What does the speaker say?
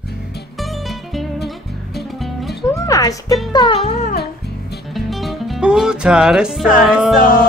맛있겠다. 오, 잘했어. 잘했어.